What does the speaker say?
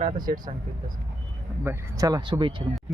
आता शेट सांगतील तसं. बरं, चला, शुभेच्छा तुम्हाला.